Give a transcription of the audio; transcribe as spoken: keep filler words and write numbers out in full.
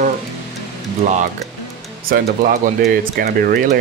Vlog. So இந்த vlog வந்து it's gonna be really.